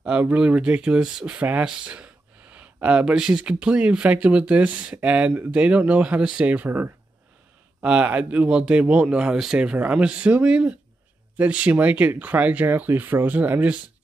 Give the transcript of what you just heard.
Really ridiculous fast. But she's completely infected with this, and they don't know how to save her. Well, they won't know how to save her. I'm assuming that she might get cryogenically frozen. I'm just